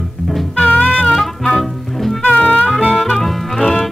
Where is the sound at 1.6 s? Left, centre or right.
Centre.